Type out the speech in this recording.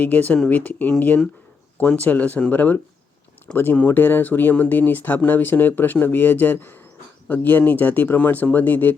Irrigation with Indian constellation, બરાબર. પછી મોઢેરા સૂર્ય મંદિરની સ્થાપના વિશેનો એક પ્રશ્ન, 2011ની જાતિ પ્રમાણ સંબંધિત એક.